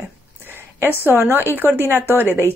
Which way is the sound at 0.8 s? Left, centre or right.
Right.